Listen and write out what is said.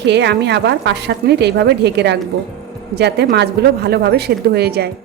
খেয়ে আমি আবার 5-7 মিনিট এইভাবে ঢেকে রাখবো, যাতে মাছগুলো ভালোভাবে সেদ্ধ হয়ে যায়।